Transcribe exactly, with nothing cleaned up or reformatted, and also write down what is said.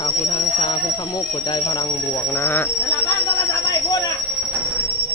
คุณธนชาคุณขมุกหัวใจพลังบวกนะฮะ หลังบ้านโทรศัพท์ไปพูดอ่ะ